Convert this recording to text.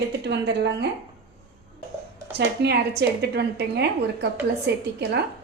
எடுத்துகிட்டு வந்துடலாங்க. சட்னி அரைச்சி எடுத்துகிட்டு வந்துட்டேங்க. ஒரு கப்பில் சேர்த்திக்கலாம்.